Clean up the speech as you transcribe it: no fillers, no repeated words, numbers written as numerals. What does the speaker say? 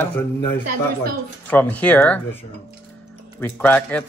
That's a nice fat one. From here, we crack it.